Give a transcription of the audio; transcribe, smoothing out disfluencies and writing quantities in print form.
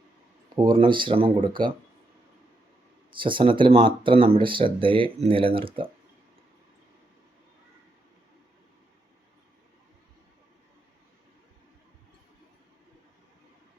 പൂർണ്ണ വിശ്രമം കൊടുക്കുക. ശ്വസനത്തിൽ മാത്രം നമ്മുടെ ശ്രദ്ധയെ നിലനിർത്തുക.